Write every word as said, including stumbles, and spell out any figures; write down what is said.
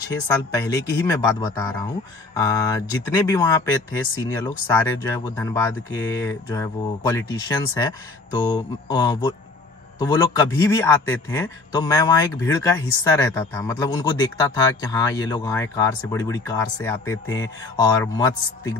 छः साल पहले की ही मैं बात बता रहा हूँ। जितने भी वहाँ पे थे सीनियर लोग सारे जो है वो धनबाद के जो है वो पॉलिटिशियंस है, तो वो तो वो लोग कभी भी आते थे तो मैं वहाँ एक भीड़ का हिस्सा रहता था। मतलब उनको देखता था कि हाँ ये लोग आए कार से, बड़ी बड़ी कार से आते थे और मस्त।